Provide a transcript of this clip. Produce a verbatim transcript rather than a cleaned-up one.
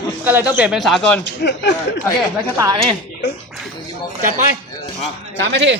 ก็เลยต้องเปลี่ยนเป็นสากล โอเครัชตะนี่ จัดไป สามนาที